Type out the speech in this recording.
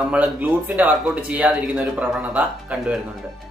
നമ്മൾ ഗ്ലൂട്ട്സിന്റെ വർക്കൗട്ട് ചെയ്യാതിരിക്കുന്ന ഒരു പ്രവണത കണ്ടുവരുന്നുണ്ട്.